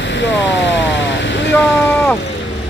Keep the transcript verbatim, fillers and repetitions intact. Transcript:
Iya. Iya.